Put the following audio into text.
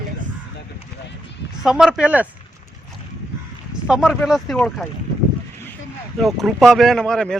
Summer palace, summer પેલેસથી ઓળખાય. જો કૃપાબેન અમારે.